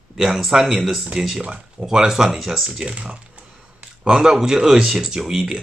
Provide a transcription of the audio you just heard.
两三年的时间写完。我后来算了一下时间啊，《防盗无间二》写了91点。